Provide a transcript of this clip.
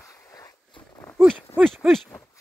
Hush, hush, hush.